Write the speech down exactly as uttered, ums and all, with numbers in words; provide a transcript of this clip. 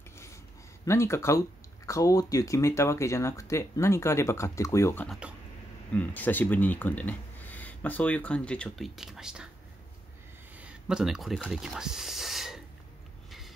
何か買う、買おうっていう決めたわけじゃなくて、何かあれば買ってこようかなと。うん、久しぶりに行くんでね。まあそういう感じでちょっと行ってきました。まずね、これからいきます。